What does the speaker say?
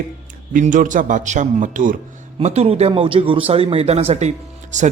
बिंजोडचा बादशाह मथुर. मथुर उद्या मौजे गुरसाळी मैदानासाठी.